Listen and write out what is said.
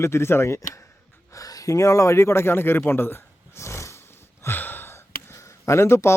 തിരിച്ചിറങ്ങി. ഇങ്ങനെയുള്ള വഴി കൂടെയൊക്കെയാണ് കയറി പോകേണ്ടത്. അനന്ത്.